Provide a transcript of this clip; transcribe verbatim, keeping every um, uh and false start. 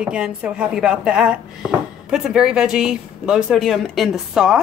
Again, so happy about that. Put some very veggie, low sodium in the sauce.